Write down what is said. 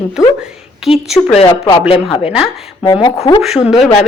কিন্তু কিচ্ছু প্রবলেম হবে না, মোমো খুব সুন্দরভাবে।